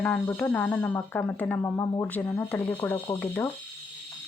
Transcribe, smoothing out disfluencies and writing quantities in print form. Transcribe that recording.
ಅಂದ್ಬಿಟ್ಟು ನಾನು, ನಮ್ಮ ಅಕ್ಕ ಮತ್ತು ನಮ್ಮಮ್ಮ ಮೂರು ಜನನೂ ತಳಿಗೆ ಕೊಡೋಕೆ ಹೋಗಿದ್ದು.